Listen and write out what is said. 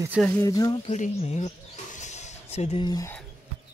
चाहे झोपड़ी में सदैव।